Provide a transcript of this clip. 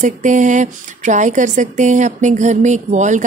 सकते हैं, ट्राई कर सकते हैं अपने घर में एक वॉल।